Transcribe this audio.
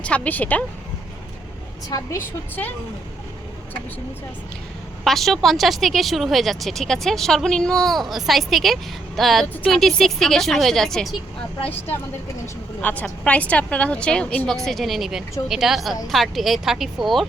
26 এটা। 26 হচ্ছে, 26-এর নিচে আছে। 550 থেকে শুরু হয়ে যাচ্ছে, ঠিক আছে? সর্বনিম্ন সাইজ থেকে 26 থেকে শুরু হয়ে যাচ্ছে। প্রাইসটা আমাদেরকে মেনশন করলে। আচ্ছা, প্রাইসটা আপনারা হচ্ছে ইনবক্সে জেনে নেবেন। এটা 34।